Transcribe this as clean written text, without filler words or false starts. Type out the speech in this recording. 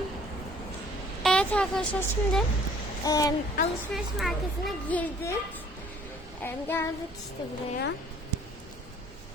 Evet arkadaşlar, şimdi alışveriş merkezine girdik. Geldik işte buraya.